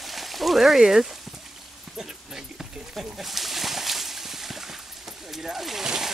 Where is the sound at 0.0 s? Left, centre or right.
Centre.